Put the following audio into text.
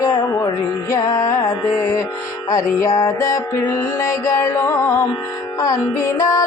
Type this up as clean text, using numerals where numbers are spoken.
ஒழியாது. அறியாத பிள்ளைகளும் அன்பினால்.